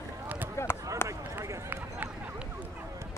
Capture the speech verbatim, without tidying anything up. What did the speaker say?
All right, Mike, try again.